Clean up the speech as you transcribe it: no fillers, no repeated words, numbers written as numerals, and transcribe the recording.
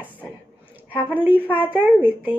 Heavenly Father, we thank